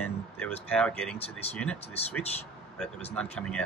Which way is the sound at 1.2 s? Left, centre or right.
Left.